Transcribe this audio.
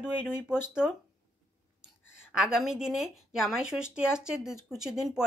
এই রুই পোস্ত। আগামী দিনে জামাই ষষ্ঠী আসছে, কিছুদিন পর।